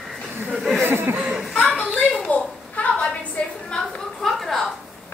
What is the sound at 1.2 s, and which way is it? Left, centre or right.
Chuckle, centre.